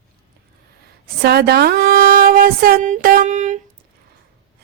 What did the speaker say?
సదా వసంతం.